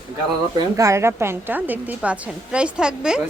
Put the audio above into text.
Gharara pant. Gharara প্যান্টটা দেখতেই পাচ্ছেন। প্রাইস থাকবে?